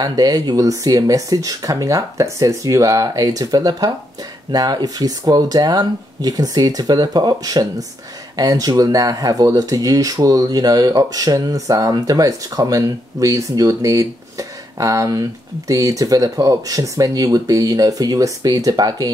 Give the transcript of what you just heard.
Down there you will see a message coming up that says you are a developer. Now if you scroll down, you can see developer options, and you will now have all of the usual, options. The most common reason you would need the developer options menu would be, for USB debugging.